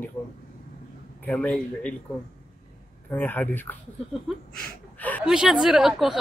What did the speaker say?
ዲኹም? ከመይ ውዒልኩም? ከመይ ሓዲርኩም? ምሸት ዝርኢ እኮ።